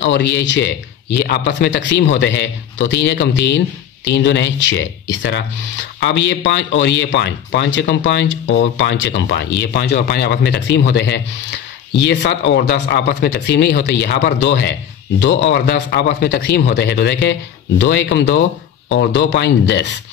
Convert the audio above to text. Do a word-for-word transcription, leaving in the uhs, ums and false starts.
और ये छः, ये आपस में तकसीम होते हैं तो तीन एकम तीन, तीन दूने छः, इस तरह। अब ये पाँच और ये पाँच, पाँच एकम पाँच और पाँच एकम पाँच, ये पाँच और पाँच आपस में तकसीम होते हैं। ये सात और दस आपस में तकसीम नहीं होते, यहाँ पर दो है, दो और दस आपस में तकसीम होते हैं तो देखें दो एकम दो और दो पाँच दस।